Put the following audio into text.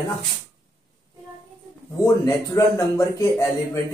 ना, वो natural number के एलिमेंट।